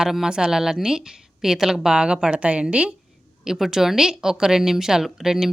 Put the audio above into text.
కారం మసాలాలన్నీ పీతలకు బాగా పడతాయండి. ఇప్పుడు చూడండి, ఒక 2 నిమిషాలు.